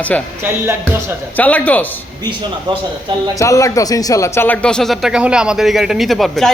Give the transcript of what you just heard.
4,10,000। 4,10,000? 20 না, 10,000, 4 লাখ। 4,10,000, ইনশাল্লাহ 4,10,000 টাকা হলে আমাদের এই গাড়িটা নিতে পারবেন।